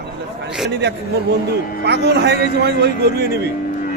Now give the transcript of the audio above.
দেখ মোর বন্ধু পাগল হয়ে গেছে, ওই গরু নিবি।